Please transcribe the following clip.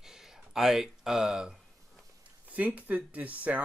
I think that this sounds.